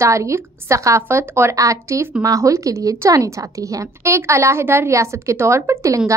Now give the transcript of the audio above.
तारीख, सकाफत और एक्टिव माहौल के लिए जानी जाती है। एक अलाहिदा रियासत के तौर पर तेलंगाना।